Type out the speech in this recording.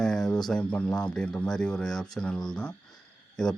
விவசாயம் பண்ணலாம் அப்படின்ற மாதிரி ஒரு ஆப்ஷனல் தான் இதை.